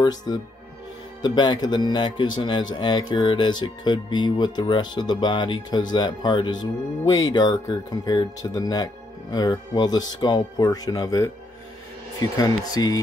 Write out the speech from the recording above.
The back of the neck isn't as accurate as it could be with the rest of the body because that part is way darker compared to the neck, or well, the skull portion of it. If you kind of see.